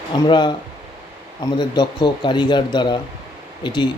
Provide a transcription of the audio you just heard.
আমরা আমাদের দক্ষ কারিগর দ্বারা এটি।